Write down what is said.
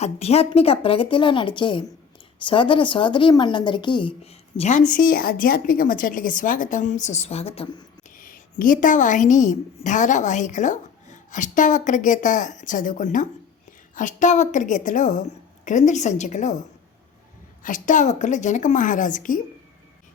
ఆధ్యాత్మిక ప్రగతిలో నడిచే సోదర సోదరీమణులందరికీ ఝాన్సీ ఆధ్యాత్మిక ముచ్చట్లకి స్వాగతం, సుస్వాగతం. గీతావాహిని ధారావాహికలో అష్టావక్ర గీత చదువుకుంటున్నాం. అష్టావక్ర గీతలో క్రిందటి సంచికలో అష్టావక్రులు జనక మహారాజుకి